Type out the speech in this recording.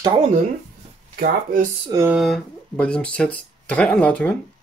Staunen gab es bei diesem Set drei Anleitungen.